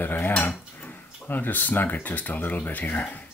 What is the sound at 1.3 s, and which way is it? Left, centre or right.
Speech, left.